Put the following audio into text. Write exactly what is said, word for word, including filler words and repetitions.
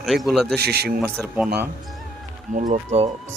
এইগুলা দেশি শিং মাছের পোনা মূলত।